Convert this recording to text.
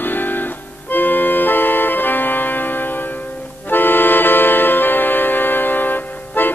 (no speech)